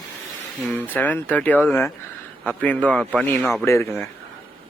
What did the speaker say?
7:30 ஆகுதுங்க. அப்பயும் இருந்தும் பனி இன்னும் அப்படியே இருக்குங்க.